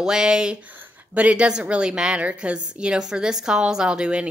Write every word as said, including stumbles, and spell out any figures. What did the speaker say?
Away. But it doesn't really matter 'cause, you know, for this cause, I'll do anything.